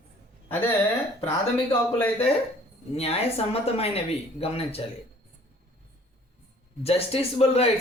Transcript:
అదే ప్రాథమిక హక్కులు అయితే న్యాయసమ్మతమైనవి, గమనించాలి. Justiciable rights.